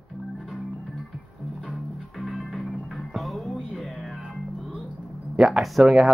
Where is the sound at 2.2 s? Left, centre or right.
Centre.